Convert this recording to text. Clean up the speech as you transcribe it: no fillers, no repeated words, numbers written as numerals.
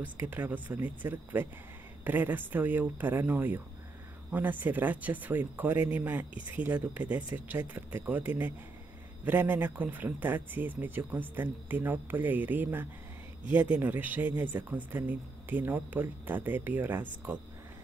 Ruske pravoslavne crkve prerastao je u paranoju. Ona se vraća svojim korenima iz 1054. godine, vremena konfrontacije između Konstantinopolja i Rima. Jedino rešenje za Konstantinopolj tada je bio raskol.